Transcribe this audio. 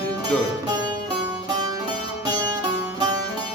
4.